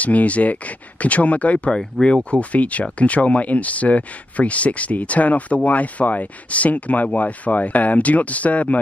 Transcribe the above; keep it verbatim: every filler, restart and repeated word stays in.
Music, control my GoPro, real cool feature, control my Insta three sixty, turn off the Wi-Fi, sync my Wi-Fi, um, do not disturb mode.